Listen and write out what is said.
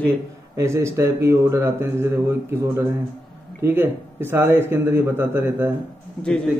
ऐसे इस टाइप के ऑर्डर आते हैं, जैसे वो 21 ऑर्डर हैं, ठीक है, ये सारे इसके अंदर ये बताता रहता है। जी।